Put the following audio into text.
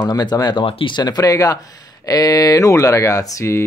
Una mezza merda, ma chi se ne frega. E nulla ragazzi.